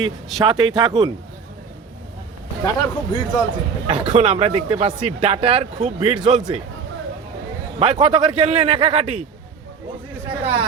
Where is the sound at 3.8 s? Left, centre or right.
Right.